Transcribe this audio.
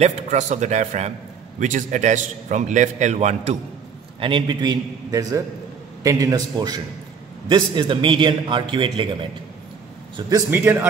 Left crus of the diaphragm, which is attached from left L1-2, and in between there's a tendinous portion. This is the median arcuate ligament. So this median